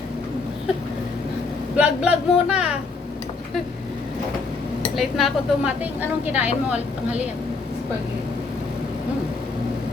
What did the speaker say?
Vlog-vlog muna. Late na ako dumating. Anong kinain mo tanghalian? Spaghetti.